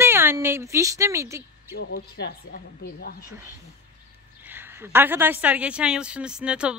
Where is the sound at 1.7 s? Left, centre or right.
Left.